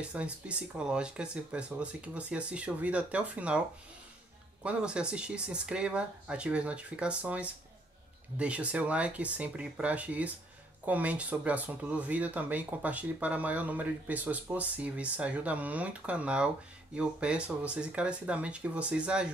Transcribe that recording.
Questões psicológicas. Eu peço a você que você assista o vídeo até o final. Quando você assistir, se inscreva, ative as notificações, deixe o seu like, sempre de praxe isso. Comente sobre o assunto do vídeo também, compartilhe para o maior número de pessoas possíveis. Isso ajuda muito o canal e eu peço a vocês encarecidamente que vocês ajudem.